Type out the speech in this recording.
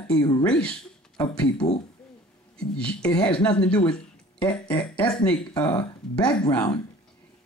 A race of people. It has nothing to do with ethnic background.